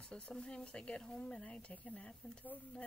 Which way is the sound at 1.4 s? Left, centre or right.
Left.